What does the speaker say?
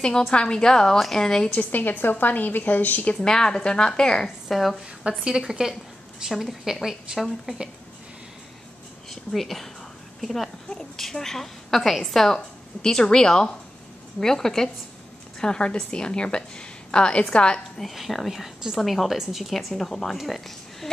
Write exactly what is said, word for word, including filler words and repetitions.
Single time we go, and they just think it's so funny because she gets mad that they're not there. So let's see the cricket. Show me the cricket. Wait, show me the cricket. Re pick it up. Okay, so these are real, real crickets. It's kind of hard to see on here, but uh, it's got, here, let me, just let me hold it since you can't seem to hold on to it.